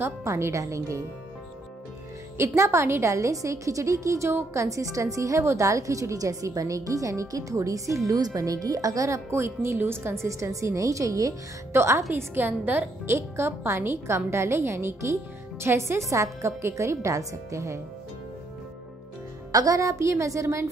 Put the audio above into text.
Cup पानी डालेंगे। इतना पानी डालने से खिचड़ी की जो कंसिस्टेंसी है वो दाल खिचड़ी जैसी बनेगी, यानी कि थोड़ी सी लूज़ बनेगी। अगर आपको इतनी लूज़ कंसिस्टेंसी नहीं चाहिए तो आप इसके अंदर 1 कप पानी कम डालें, यानी कि 6 से 7 कप के करीब डाल सकते हैं। अगर आप ये मेज़रमेंट